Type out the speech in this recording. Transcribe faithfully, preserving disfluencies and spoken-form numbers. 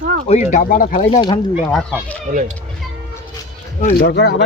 ওই ডাব্বাটা ফেলাই না, ওখানে রাখা হবে। দরকার আবার।